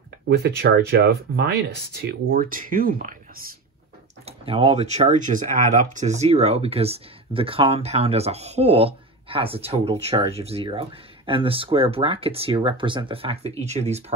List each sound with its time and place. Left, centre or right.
0.3 s speech: right